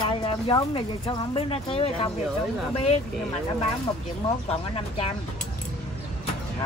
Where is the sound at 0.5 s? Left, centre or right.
Centre.